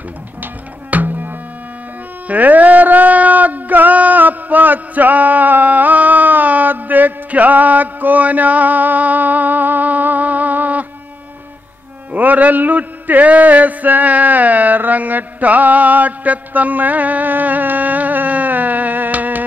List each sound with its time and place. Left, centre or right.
0.4 s music: right
12.1 s music: right